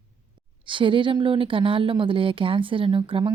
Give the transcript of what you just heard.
శరీరంలోని కణాల్లో మొదలయ్యే క్యాన్సర్ను క్రమంగా.